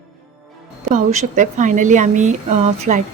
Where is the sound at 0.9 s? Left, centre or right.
Right.